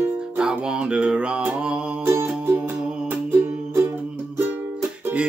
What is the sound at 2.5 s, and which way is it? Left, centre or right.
Music, centre.